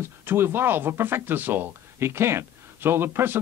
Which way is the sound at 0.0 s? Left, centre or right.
Right.